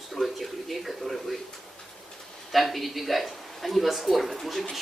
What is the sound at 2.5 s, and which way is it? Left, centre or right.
Speech, centre.